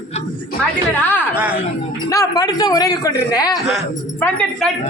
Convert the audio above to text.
அதுலடா நான் படுத்து உறங்கி கொண்டிருந்தேன். வந்து.